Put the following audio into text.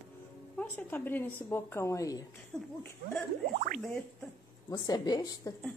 Como você tá abrindo esse bocão aí? Porque eu sou besta. Você é besta?